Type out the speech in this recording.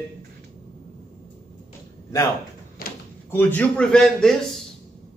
Now, could you prevent this?